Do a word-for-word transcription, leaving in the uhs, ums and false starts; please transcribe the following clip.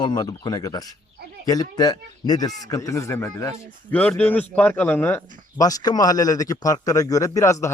Olmadı bu güne kadar. Gelip de nedir sıkıntınız demediler. Gördüğünüz park alanı başka mahallelerdeki parklara göre biraz daha